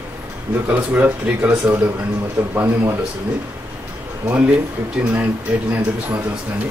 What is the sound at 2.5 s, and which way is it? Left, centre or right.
Speech, right.